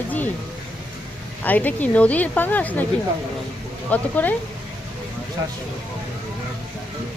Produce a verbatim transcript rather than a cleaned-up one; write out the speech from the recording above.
KG. আর এটা কি নদীর পাঙাশ নাকি? কত করে? সাতশো।